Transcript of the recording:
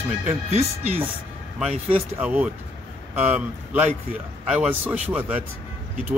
And this is my first award. Like, I was so sure that it